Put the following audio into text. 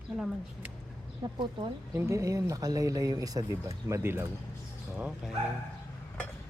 Wala man siya. Naputol? Hindi, ayun, nakalaylay yung isa, di ba? Madilaw. Okay.